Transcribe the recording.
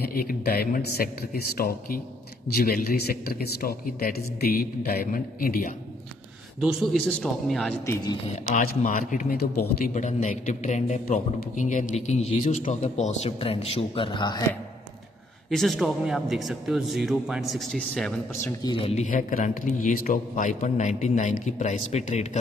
एक diamond sector के stock की, ज्वेलरी सेक्टर के स्टॉक की, that is Deep Diamond India. दोस्तों इस स्टॉक में आज तेजी है। आज मार्केट में तो बहुत ही बड़ा नेगेटिव ट्रेंड है, प्रॉफिट बुकिंग है, लेकिन ये जो स्टॉक है positive trend show कर रहा है। इस स्टॉक में आप देख सकते हो 0.67% की रैली है। करंटली ये स्टॉक 5.99 की प्राइस पे ट्रेड कर।